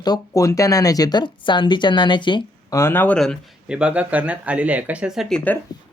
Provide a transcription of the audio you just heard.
तो कोणत्या नाण्याचे? तर चांदीच्या नाण्याचे अनावरण हे बघा करण्यात आलेले आहे. कशासाठी? तर